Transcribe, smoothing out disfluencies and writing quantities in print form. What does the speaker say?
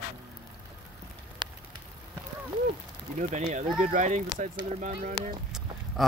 You know of any other good riding besides Thunder Mountain around here?